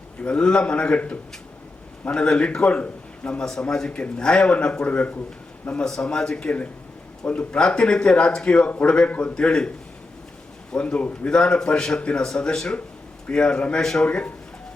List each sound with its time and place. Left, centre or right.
0.2 s speech: left
5.8 s a man's voice: centre; by 9.3 s left
9.3 s a man's voice: centre